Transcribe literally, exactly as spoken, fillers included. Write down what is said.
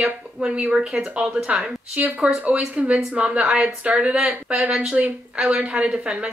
Up when we were kids all the time. She of course always convinced Mom that I had started it, but eventually I learned how to defend myself.